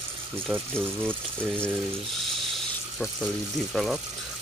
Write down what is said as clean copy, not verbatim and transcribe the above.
that the root is properly developed.